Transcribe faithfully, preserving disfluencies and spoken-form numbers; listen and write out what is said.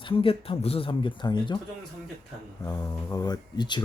삼계탕, 무슨 삼계탕이죠? 토종 삼계탕. 어, 그거 위치가.